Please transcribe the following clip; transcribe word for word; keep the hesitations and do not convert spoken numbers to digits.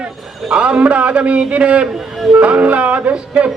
আমরা আগামী দিনে বাংলাদেশকে।